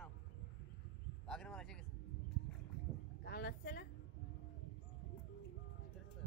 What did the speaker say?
বাঘের মাল এসে গেছে। কামড়াচ্ছে না।